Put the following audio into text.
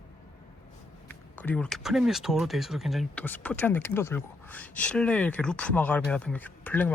그리고 이렇게 frameless door로 돼 있어서 굉장히 또 스포티한 느낌도 들고, 실내에 이렇게 roof 마감이라든가 이렇게 블랙.